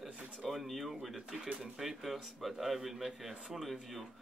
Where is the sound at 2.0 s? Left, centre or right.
Centre.